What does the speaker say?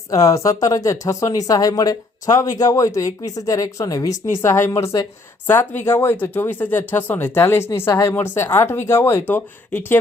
17,600ની સહાય મળે. 6 વીઘા હોય તો 21,120ની સહાય મળશે. 7 વીઘા હોય તો 24,640ની સહાય મળશે. 8 વીઘા હોય તો